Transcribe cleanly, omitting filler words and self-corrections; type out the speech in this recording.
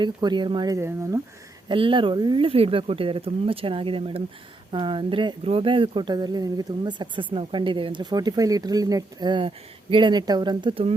Courier ಮಾಡಿದ್ದೇನೆ ನಾನು. ಎಲ್ಲರೂ ಒಳ್ಳೆ ಫೀಡ್ಬ್ಯಾಕ್ ಕೊಟ್ಟಿದ್ದಾರೆ, ತುಂಬ ಚೆನ್ನಾಗಿದೆ ಮೇಡಮ್. ಅಂದರೆ ಗ್ರೋ ಬ್ಯಾಗ್ ಕೊಟ್ಟೋದ್ರಲ್ಲಿ ನಿಮಗೆ ತುಂಬ ಸಕ್ಸಸ್ ನಾವು ಕಂಡಿದ್ದೇವೆ. ಅಂದರೆ 45 ಲೀಟ್ರಲ್ಲಿ ಗಿಡ ನೆಟ್ಟವರಂತೂ ತುಂಬ.